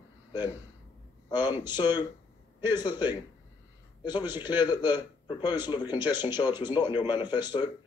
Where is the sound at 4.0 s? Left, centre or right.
Centre.